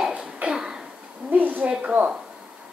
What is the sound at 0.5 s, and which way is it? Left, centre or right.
Throat clearing, centre.